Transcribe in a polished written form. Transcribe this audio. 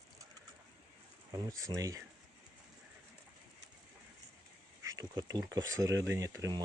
А міцний. Штукатурка всередині тримає.